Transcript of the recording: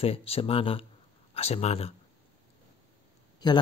Fe semana a semana. Y a la